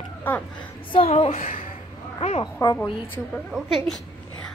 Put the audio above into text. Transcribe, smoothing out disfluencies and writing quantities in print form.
So I'm a horrible YouTuber, okay?